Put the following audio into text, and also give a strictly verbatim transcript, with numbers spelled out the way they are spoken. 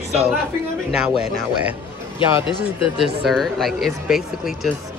So now where, now where? Y'all, this is the dessert. Like, it's basically just